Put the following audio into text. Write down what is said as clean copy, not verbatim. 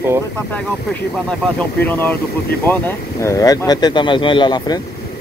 Pra pegar um peixinho pra nós fazer um pirão na hora do futebol, né? É, vai tentar mais um lá na frente?